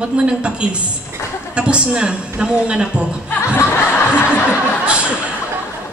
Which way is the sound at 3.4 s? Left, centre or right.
Left.